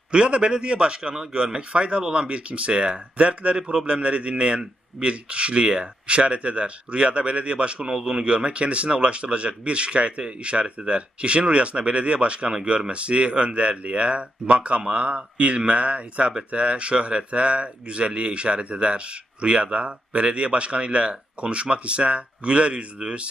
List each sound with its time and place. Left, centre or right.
0.1 s speech: right
7.8 s a man's voice: centre
8.3 s speech: right